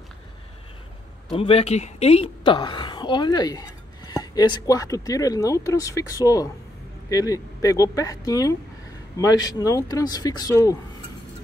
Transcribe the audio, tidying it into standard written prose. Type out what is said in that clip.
Vamos ver aqui. Eita! Olha aí. Esse quarto tiro ele não transfixou. Ele pegou pertinho, mas não transfixou.